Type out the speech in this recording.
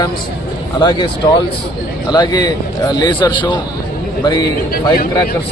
అలాగే స్టాల్స్, అలాగే laser show, మరి ఫైర్ క్రాకర్స్.